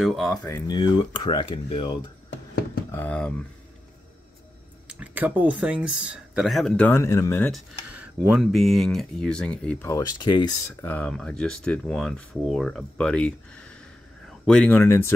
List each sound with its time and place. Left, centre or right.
0.0 s speech: centre
0.4 s speech: centre
2.9 s speech: centre
4.8 s speech: centre
7.9 s speech: centre